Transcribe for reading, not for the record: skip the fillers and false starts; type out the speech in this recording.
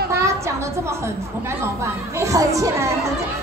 大家讲的这么狠，我该怎么办？你狠起来，狠起来。